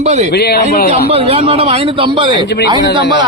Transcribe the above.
550 van madam, 550, 550.